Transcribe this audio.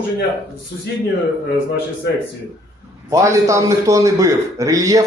Сусідньої, значить, секції. Палі там ніхто не бив. Рельєф.